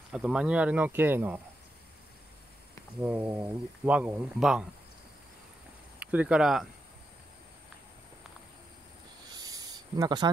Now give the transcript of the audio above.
あとマニュアルの軽のワゴン、バン。それから、なんか